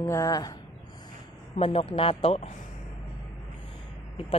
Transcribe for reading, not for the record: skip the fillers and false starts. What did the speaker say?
Nga manok nato.